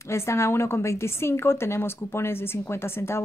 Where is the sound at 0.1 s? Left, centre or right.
Left.